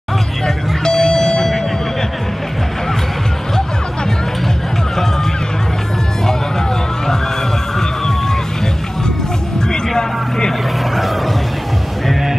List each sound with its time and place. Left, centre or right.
0.8 s vehicle: centre
9.7 s vehicle: left